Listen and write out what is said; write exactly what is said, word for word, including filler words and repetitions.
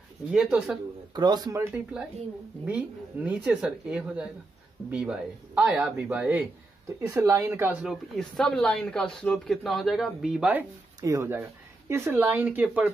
ये तो sir cross multiply B, नीचे सर ए हो जाएगा, बी बाय ए आया, बी बाय ए। तो इस लाइन का स्लोप, इस सब लाइन का स्लोप कितना हो जाएगा, बी बाय ए हो जाएगा। इस लाइन के पर।